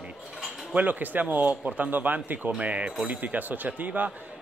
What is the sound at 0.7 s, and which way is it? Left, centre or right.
A man's voice, right.